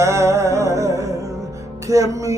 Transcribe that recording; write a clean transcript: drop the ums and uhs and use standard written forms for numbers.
Kept me.